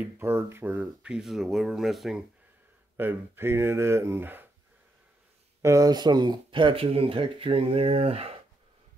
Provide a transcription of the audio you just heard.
Parts where pieces of wood were missing. I've painted it and some patches and texturing there.